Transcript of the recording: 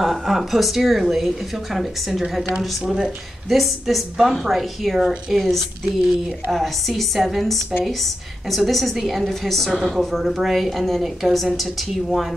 Posteriorly, if you'll kind of extend your head down just a little bit, this bump right here is the C7 space. And so this is the end of his cervical vertebrae, and then it goes into T1.